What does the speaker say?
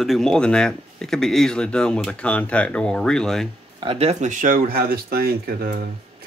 To do more than that, it could be easily done with a contactor or a relay. I definitely showed how this thing could